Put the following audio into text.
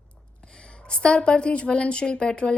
સ્તર પરથી જ્વલનશીલ પેટ્રોલિયમ.